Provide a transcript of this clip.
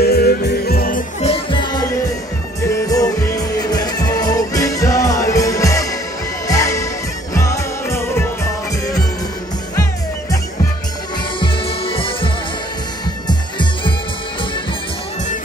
Obcokraje, gdzie są miłe obyczaje.